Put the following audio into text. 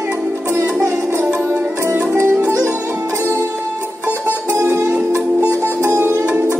(no speech)